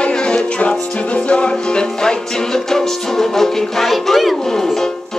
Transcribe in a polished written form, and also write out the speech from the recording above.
That drops to the floor that frightened the ghost to awoke and cried boo!